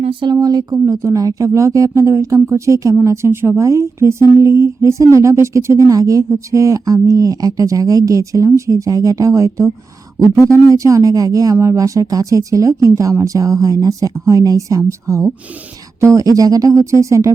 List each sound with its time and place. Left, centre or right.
0.1 s speech: right
0.3 s speech: right